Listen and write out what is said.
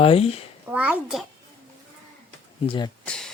Y. Y Z. Z.